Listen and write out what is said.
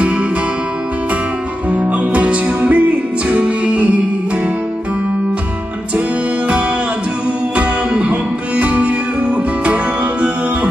And what you mean to me. Until I do, I'm hoping you will know.